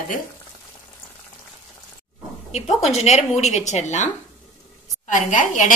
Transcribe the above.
இப்போ கொஞ்ச நேரம் மூடி வச்சிடலாம். பாருங்க,